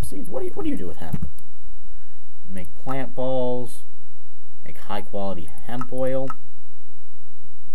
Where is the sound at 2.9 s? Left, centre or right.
Centre.